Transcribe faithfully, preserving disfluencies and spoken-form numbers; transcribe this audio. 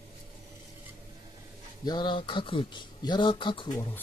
柔らかく、柔らかくおろす。